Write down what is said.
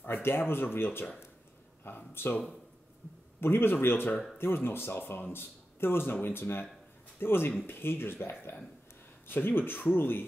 Our dad was a realtor. So when he was a realtor, there was no cell phones. There was no internet. There wasn't even pagers back then. So he would truly